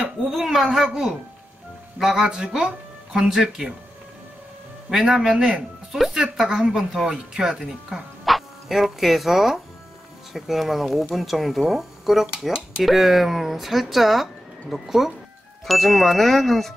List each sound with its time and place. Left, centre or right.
0.4 s speech: centre
4.8 s speech: centre
5.3 s speech: right
5.9 s speech: centre